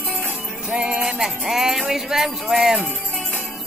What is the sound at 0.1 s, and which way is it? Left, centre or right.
Music, right.